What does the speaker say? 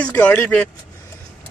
इस गाड़ी में।